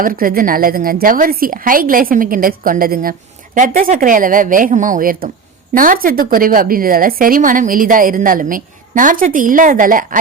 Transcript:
தவிர்க்கிறது நல்லதுங்க. ஜவ்வரிசி high glycemic index கொண்டதுங்க. ரத்த சர்க்கரை அளவை வேகமா உயர்த்தும். நார்ச்சத்து குறைவு அப்படின்றதால செரிமானம் எளிதா இருந்தாலுமே நார்ச்சத்து இல்லாததால